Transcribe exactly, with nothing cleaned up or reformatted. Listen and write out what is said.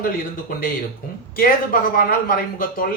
இருந்து கொண்டே இருக்கும். கேது பகவானால் மறைமுக தொல்லை.